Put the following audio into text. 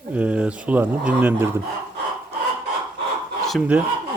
Sularını dinlendirdim. Şimdi